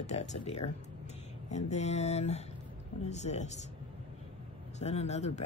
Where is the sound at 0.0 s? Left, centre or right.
Left.